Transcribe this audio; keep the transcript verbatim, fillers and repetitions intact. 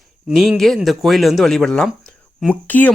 நீங்கள் இந்த கோயிலை வந்து வழிபடலாம். முக்கிய.